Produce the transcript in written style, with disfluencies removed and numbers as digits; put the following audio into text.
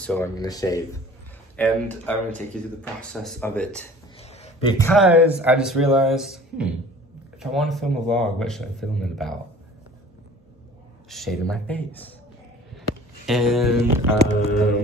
So I'm gonna shave, and I'm gonna take you through the process of it because I just realized, if I want to film a vlog, what should I film it about? Shaving my face. And